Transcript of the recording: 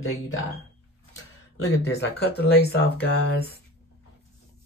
Day you die. Look at this. I cut the lace off, guys.